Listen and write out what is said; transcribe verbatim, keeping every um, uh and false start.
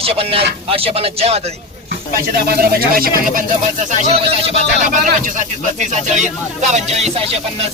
आठशे पन्नास, आठशे पन्नास. जय माता दी. पाचशे दहा, पंधरा, पंचवीस, पाचशे पन्नास, पंचावन्न, पाच, सहाशे रुपये, सहाशे पाच, दहा, पंधरा, पंचवीस, तीस, पस्तीस, चाळीस, सहा पंचेचाळीस, सहाशे पन्नास.